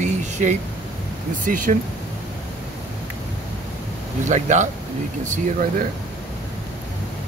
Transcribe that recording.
V-shaped incision, just like that. You can see it right there.